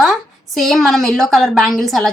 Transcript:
same మనం yellow colour bangles ఎలా